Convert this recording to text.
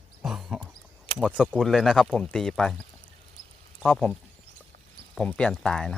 หมดสกุลเลยนะครับ ผมตีไป เพราะผมเปลี่ยนสายนะ